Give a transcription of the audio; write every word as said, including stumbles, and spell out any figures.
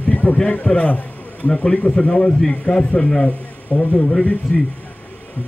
I po hektara na koliko se nalazi kasarna ovde u Vrbici.